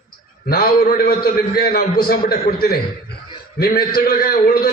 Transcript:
ನಾವು ನೋಡಿ, ಇವತ್ತು ನಿಮಗೆ ನಾನು ಬೂಸಂಬಟ್ಟೆ ಕೊಡ್ತೀನಿ. ನಿಮ್ಮ ಎತ್ತುಗಳಿಗೆ ಉಳಿದು.